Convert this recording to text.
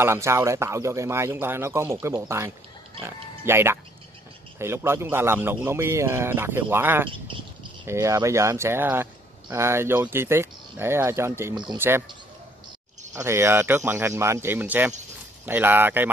Làm sao để tạo cho cây mai chúng ta nó có một cái bộ tàn dày đặc, thì lúc đó chúng ta làm nụ nó mới đạt hiệu quả. Thì bây giờ em sẽ vô chi tiết để cho anh chị mình cùng xem. Thì trước màn hình mà anh chị mình xem, đây là cây.